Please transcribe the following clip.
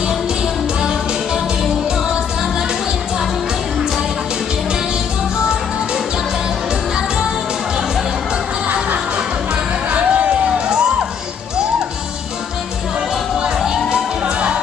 ยนเรียงไทยตอนอยู่ม.3แล้วยังจำขึ้นใจเรียนในม.ต้นอยากเป็นอะไรเขียนต้น